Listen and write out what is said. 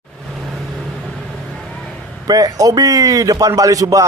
POB depan Balai Suba.